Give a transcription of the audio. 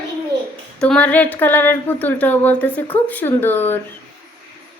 তোমার রেড কালারের পুতুলটাও বলতেছে খুব সুন্দর।